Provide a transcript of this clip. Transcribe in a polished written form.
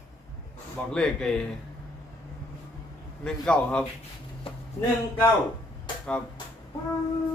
บอกเลขไอ้19ครับ 19 ครับ ป๊า